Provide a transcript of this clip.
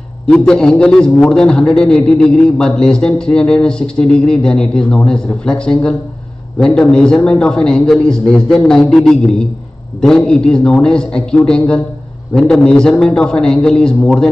If the angle is more than 180 degree but less than 360 degree, then it is known as reflex angle. When the measurement of an angle is less than 90 degree, then it is known as acute angle. When the measurement of an angle is more than